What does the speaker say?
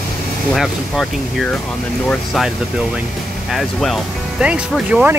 We'll have some parking here on the north side of the building as well. Thanks for joining.